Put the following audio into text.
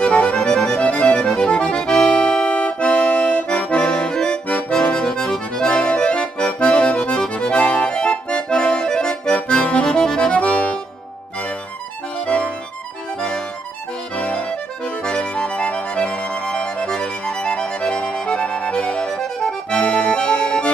(no speech)